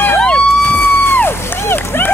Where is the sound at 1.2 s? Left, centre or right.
Left.